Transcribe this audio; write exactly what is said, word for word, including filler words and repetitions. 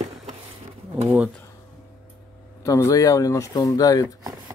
Вот. Там заявлено, что он давит.